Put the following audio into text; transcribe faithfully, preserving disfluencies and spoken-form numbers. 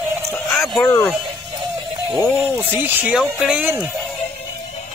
Apple โอ้สีเขียว green.